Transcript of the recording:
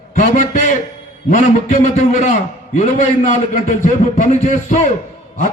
కాబట్టి మన ముఖ్యమంత్రి కూడా 24 గంటల సేపు పని చేస్తూ.